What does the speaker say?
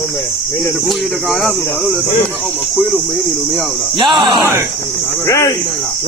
မင်းလည်းတကူရတကာရဆိုတော့လို့လည်းအောက်မှာခွေးလို့မင်းနေလို့မရဘူးလား။ ရပါတယ်။ ဒါပဲ။